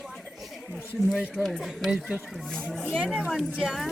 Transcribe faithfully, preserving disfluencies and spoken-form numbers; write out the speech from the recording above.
Tiene.